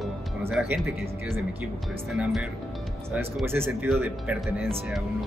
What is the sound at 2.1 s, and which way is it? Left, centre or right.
Speech, centre.